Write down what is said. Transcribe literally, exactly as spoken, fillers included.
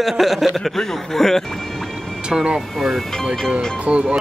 What'd you bring them for? Turn off or like uh, close all.